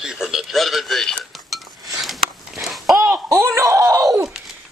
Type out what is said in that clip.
From the threat of invasion. Oh, oh no!